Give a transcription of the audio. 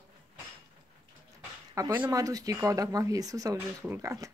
Apoi numai tu știi că dacă mai fi sus sau jos culcat.